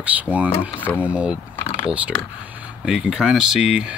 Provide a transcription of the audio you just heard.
X1 Thermomold holster. Now you can kind of see